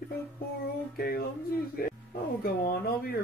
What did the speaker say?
Poor old Kalums. Oh, go on, I'll be your.